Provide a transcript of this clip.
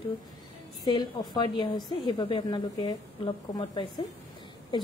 চেল অফাৰ দিয়া হৈছে, সেইবাবে আপোনালোকে অলপ কমত পাইছে।